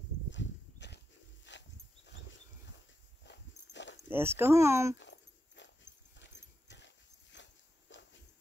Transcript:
Let's go home.